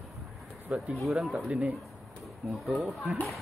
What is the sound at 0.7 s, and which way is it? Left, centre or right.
Speech, right.